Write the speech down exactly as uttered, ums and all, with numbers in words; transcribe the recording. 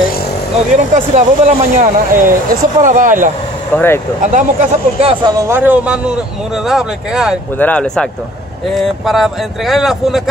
Nos dieron casi las dos de la mañana, eh, eso para darla. Correcto. Andamos casa por casa, los barrios más vulnerables que hay. Vulnerable, exacto. Eh, para entregarle la funda.